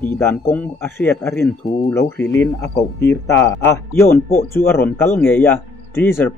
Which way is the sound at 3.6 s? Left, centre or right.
Centre.